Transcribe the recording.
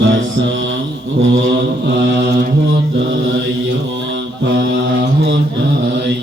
Sāvakasaṅgho āhuneyyo pāhuneyyo